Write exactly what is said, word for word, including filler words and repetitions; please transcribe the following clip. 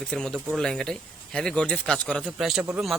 এর মধ্যে পুরো লেহেঙ্গাটাই হেভি গর্জিয়াস কাজ করা আছে। প্রাইসটা পড়বে।